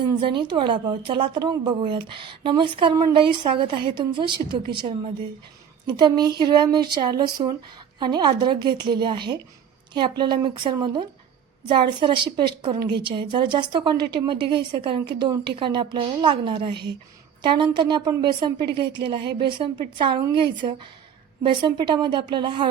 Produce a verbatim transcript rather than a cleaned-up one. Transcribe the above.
झणझणीत वडापाव. चला तर मग बघूयात. नमस्कार मंडळी, स्वागत आहे तुमचं शितू किचनमध्ये. इथं मी हिरव्या मिरच्या, लसूण आणि अद्रक घेतलेले आहे. हे आपल्याला मिक्सरमधून जाडसर अशी पेस्ट करून घ्यायची आहे. जरा जास्त क्वांटिटीमध्ये घ्यायचं, कारण की दोन ठिकाणी आपल्याला लागणार आहे. त्यानंतर आपण बेसन पीठ घेतलेलं आहे. बेसन पीठ चाळून घ्यायचं. बेसन पिठामध्ये आपल्याला हळद.